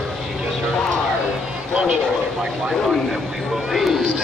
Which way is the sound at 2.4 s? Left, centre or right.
Centre.